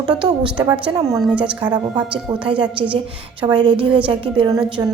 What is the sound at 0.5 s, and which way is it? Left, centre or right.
Speech, centre.